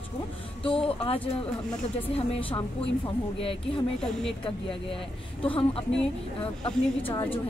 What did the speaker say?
को। तो आज मतलब जैसे हमें शाम को इन्फॉर्म हो गया है कि हमें टर्मिनेट कर दिया गया है, तो हम अपने अपने विचार जो हैं।